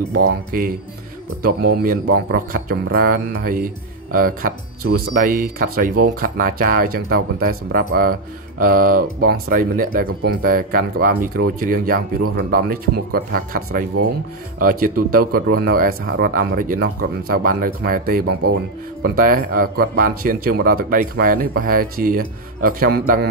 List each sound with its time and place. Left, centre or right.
0.5 s a man's voice: right
1.8 s a man's voice: right